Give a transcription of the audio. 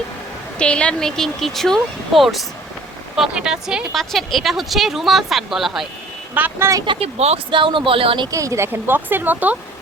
Taylor making কিছু course pocket আছে, দেখতে পাচ্ছেন। এটা হচ্ছে রুমাল শার্ট বলা হয়, বা আপনারা এটাকে বক্স গাউনও বলে অনেকে। এই যে দেখেন বক্সের মতো।